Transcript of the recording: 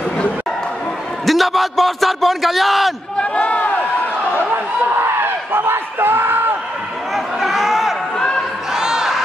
Zindabad power star Pawan Kalyan.